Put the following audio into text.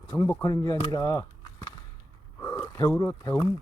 정복하는 게 아니라 배우러 배움.